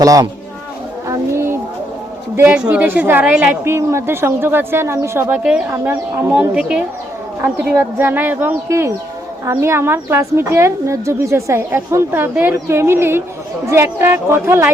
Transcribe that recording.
সালাম। আমি দেশ বিদেশে যারাই লাইফটির মধ্যে সংযোগ আছেন, আমি সবাইকে আমার মন থেকে আন্তরিকতা জানাই এবং কি আমি আমার ক্লাসমেটের ন্যায্য বিচার চাই। এখন তাদের ফ্যামিলি যে একটা কথা।